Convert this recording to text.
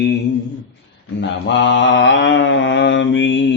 నమామి.